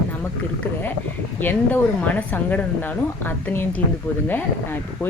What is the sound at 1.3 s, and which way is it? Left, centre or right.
A woman's voice, left.